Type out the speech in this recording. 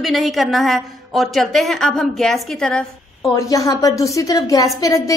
भी नहीं करना है। और चलते हैं अब हम गैस की तरफ और यहाँ पर दूसरी तरफ गैस पे रख देंगे।